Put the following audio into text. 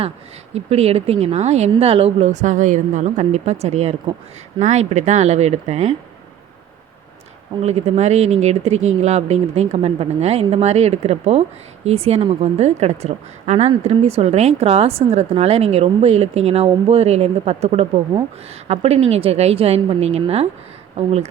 இப்படி எடுத்திங்கன்னா எந்த அளவு ப்ளவுஸாக இருந்தாலும் கண்டிப்பாக சரியாக இருக்கும். நான் இப்படி தான் அளவு எடுப்பேன். உங்களுக்கு இது மாதிரி நீங்கள் எடுத்திருக்கீங்களா அப்படிங்கிறதையும் கமெண்ட் பண்ணுங்கள். இந்த மாதிரி எடுக்கிறப்போ ஈஸியாக நமக்கு வந்து கிடச்சிரும். ஆனால் நான் திரும்பி சொல்கிறேன், கிராஸுங்கிறதுனால நீங்கள் ரொம்ப இழுத்தீங்கன்னா 9.5லேருந்து 10 கூட போகும். அப்படி நீங்கள் கை ஜாயின் பண்ணிங்கன்னா உங்களுக்கு.